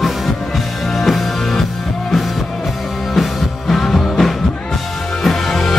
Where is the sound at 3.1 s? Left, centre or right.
Centre.